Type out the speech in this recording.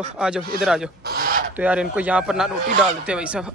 आ जाओ, इधर आ जाओ। तो यार इनको यहाँ पर ना रोटी डाल देते हैं भाई साहब।